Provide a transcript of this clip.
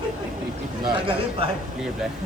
ได้ รีบไป รีบเลย